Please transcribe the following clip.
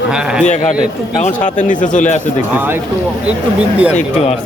দুই এক হাটে, এখন 7-এর নিচে চলে আসছে দেখতেছি। একটু একটু বৃদ্ধি আর কি। একটু আসছে।